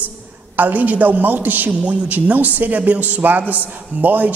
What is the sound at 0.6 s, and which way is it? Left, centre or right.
A woman's voice, right.